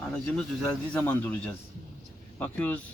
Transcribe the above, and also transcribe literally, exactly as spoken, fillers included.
Aracımız düzeldiği zaman duracağız. Bakıyoruz.